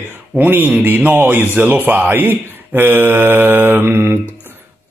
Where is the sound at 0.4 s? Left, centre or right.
Right.